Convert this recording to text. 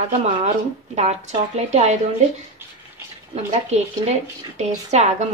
ആകെ മാറും. Dark chocolate ആയതുകൊണ്ട് നമ്മുടെ കേക്കിന്റെ ടേസ്റ്റ് ആകെ.